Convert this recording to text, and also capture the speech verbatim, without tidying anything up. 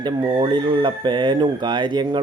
അതിന്റെ മുകളിലുള്ള പേനും കാര്യങ്ങളും.